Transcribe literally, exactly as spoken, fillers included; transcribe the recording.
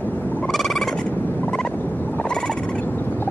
(no speech)